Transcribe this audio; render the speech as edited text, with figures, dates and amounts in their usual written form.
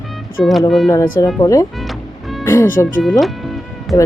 একটু ভালো করে নাড়াচাড়া করে সবজিগুলো এবার।